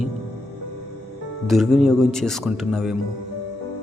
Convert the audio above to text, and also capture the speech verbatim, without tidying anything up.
దుర్వినియోగం చేసుకుంటున్నావేమో.